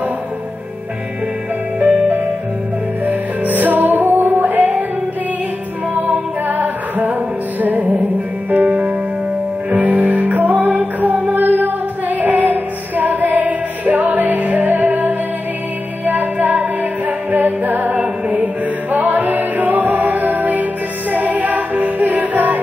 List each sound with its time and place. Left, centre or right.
1.8 s music: right
6.4 s music: right
17.9 s music: right